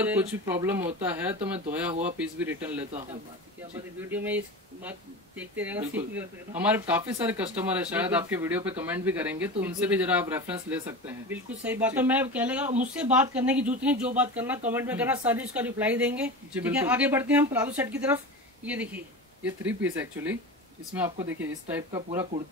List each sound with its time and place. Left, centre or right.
0.0 s speech: centre
2.9 s speech: right
4.0 s speech: centre
5.4 s speech: centre
12.6 s speech: right
12.9 s speech: centre